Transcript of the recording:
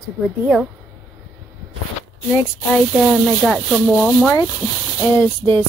It's a good deal. Next item I got from Walmart is this